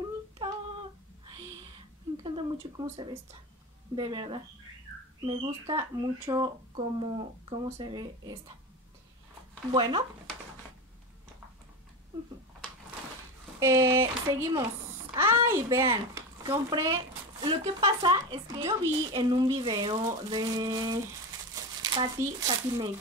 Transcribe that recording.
Bonita. Me encanta mucho cómo se ve esta. De verdad. Me gusta mucho cómo se ve esta. Bueno. Seguimos. Ay, vean. Compré. Lo que pasa es que yo vi en un video de Patty Makeup.